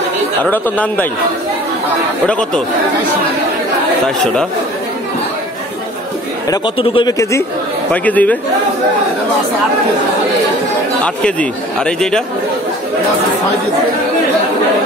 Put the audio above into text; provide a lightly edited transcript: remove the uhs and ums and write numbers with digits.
আর ওটা তো নান্দাইল, ওটা কত? 400 না? এটা কতটুকু হইবে কেজি? কয় কেজি হইবে? 8 কেজি। আর এই যে এটা?